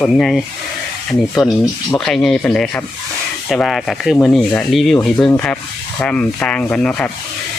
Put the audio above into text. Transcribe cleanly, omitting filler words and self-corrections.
ต้นใหญ่ อันนี้ต้นบ่ใครใหญ่ปานใดครับ แต่ว่าก็คือมื้อนี้ก็รีวิวให้เบิ่งครับ ความต่างกันเนาะครับ